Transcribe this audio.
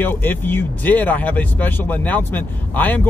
If you did, I have a special announcement. I am